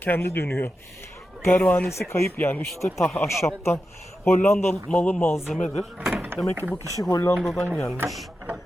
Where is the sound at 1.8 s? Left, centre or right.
Left.